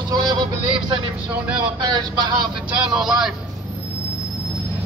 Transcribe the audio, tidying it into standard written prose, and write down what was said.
Whosoever believes in him shall never perish but have eternal life.